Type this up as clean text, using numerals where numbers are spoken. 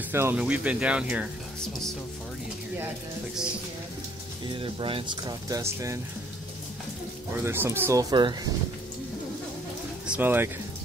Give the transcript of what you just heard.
Film, and we've been down here. Oh, it smells so farty in here. Yeah, it does. Like, either Brian's crop dust in, or there's some sulfur. Smell like.